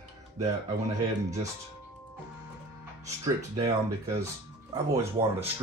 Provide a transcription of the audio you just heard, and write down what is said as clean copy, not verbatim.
That I went ahead and just stripped down because I've always wanted a